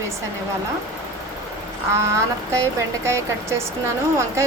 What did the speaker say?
వేసాను ఇవాళ. ఆనపకాయ బెండకాయ కట్ చేసుకున్నాను. వంకాయ.